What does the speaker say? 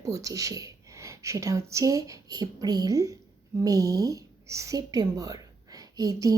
25-এ। সেটা হচ্ছে এপ্রিল, মে, সেপ্টেম্বর, এই তিন।